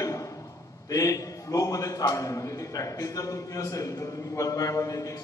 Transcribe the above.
ते फ्लो मध्ये चालणे, म्हणजे ती प्रॅक्टिस जर तुमची असेल तर तुम्ही one by one एक एक.